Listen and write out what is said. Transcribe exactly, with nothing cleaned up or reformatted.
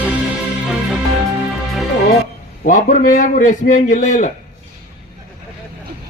ಒಬ್ಬರ ಮೇಯಾಗು ರೇಷ್ಮೆ ಹಂಗಿಲ್ಲ ಇಲ್ಲ.